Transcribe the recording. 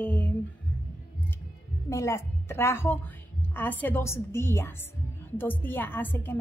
Me las trajo hace 2 días. 2 días hace que me